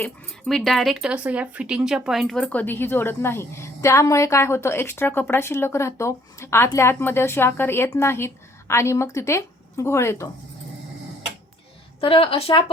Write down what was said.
मी direct असं या फिटिंगच्या पॉईंटवर कधीही जोडत नाही. त्यामुळे काय होतं, एक्स्ट्रा कपडा शिल्लक राहतो, आतल्या आतमध्ये असे आकार येत नाहीत आणि मग तिथे घोळ येतो. तर अशा.